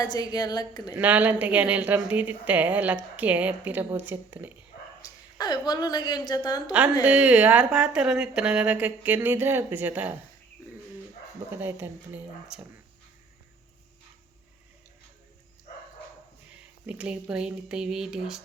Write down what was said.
ಲಕ್ಕನೆ. ನಾಲಂಟೆಗೆ anneal rum ದೀದಿತ್ತೆ ಲಕ್ಕೆ ಪಿರ ಬೋಚೆತ್ತನೆ. ಅವೇ ಪೊಲ್ಲುನಗೆ ಎಂಚತ ಅಂತ. ಅಂದು ಆರು ಪಾತ್ರ ಇತ್ತನಾಗ ಅದಕ್ಕೆ ನಿದ್ರೆ ಆಪುಜತ ಬೊಕದಾಯ್ತು ಅನ್ಪನೆ ಅಂಚ. ನಿಕ್ಲೆಗ್ ಪೂರ ಏನಿತ್ತ ಈ ವಿಡಿಯೋ ಇಷ್ಟ.